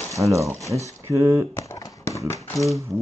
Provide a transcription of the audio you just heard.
Alors, est-ce que je peux vous